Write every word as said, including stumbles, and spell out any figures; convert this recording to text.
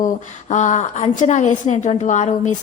ఆ, అంచనా వేసినటువంటి వారు మీ.